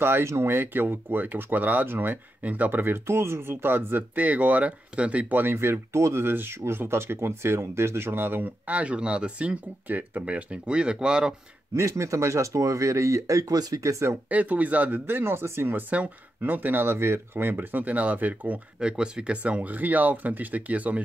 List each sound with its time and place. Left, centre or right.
0.0 s speech: right
3.1 s speech: right; by 9.6 s centre
9.8 s speech: right; by 11.3 s centre
11.7 s speech: right
14.3 s speech: right
15.0 s speech: right
15.9 s speech: right
18.8 s speech: centre